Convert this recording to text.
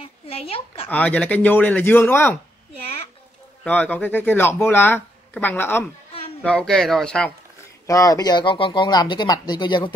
Là dấu cộng. À, vậy là cái nhô lên là dương đúng không? Dạ. Rồi còn cái lọm vô là cái bằng là âm. Âm. Rồi ok, rồi xong. Rồi bây giờ con làm cho cái mạch thì bây giờ con.